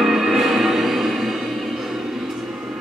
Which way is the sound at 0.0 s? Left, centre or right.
Centre.